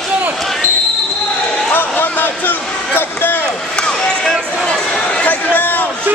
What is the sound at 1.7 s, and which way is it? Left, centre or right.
Speech, left.